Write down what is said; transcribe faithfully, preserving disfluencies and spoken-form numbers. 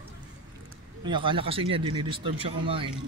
Ay, akala kasi niya dinidisturb siya kumain.